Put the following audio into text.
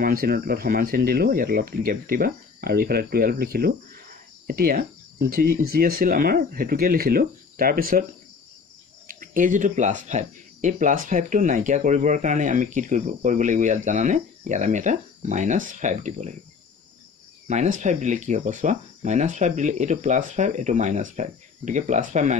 সমান চিনৰ তলত সমান চিন দিলোঁ, ইয়াত অলপ গেপ দিবা আৰু ইফালে 12 লিখিলোঁ। এতিয়া যি যি আছিল আমাৰ সেইটোকে লিখিলোঁ। তাৰপিছত এই যিটো প্লাছ 5, এই প্লাছ 5টো নাইকিয়া কৰিবৰ কাৰণে আমি কি কৰিব লাগিব ইয়াত জানানে? ইয়াত আমি এটা মাইনাছ 5 দিব লাগিব। মাইনাছ 5 দিলে কি হ'ব চোৱা। মাইনাছ 5 দিলে এইটো প্লাছ 5, এইটো মাইনাছ 5, গতিকে প্লাছ 5।